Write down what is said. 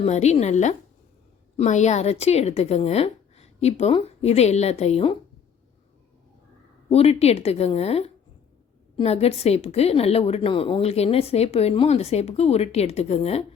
மாதிரி நல்லா மையாக அரைச்சி எடுத்துக்கோங்க. இப்போ இது எல்லாத்தையும் உருட்டி எடுத்துக்கோங்க. நகட் ஷேப்புக்கு நல்லா உருட்டணும். உங்களுக்கு என்ன ஷேப் வேணுமோ அந்த ஷேப்புக்கு உருட்டி எடுத்துக்கோங்க.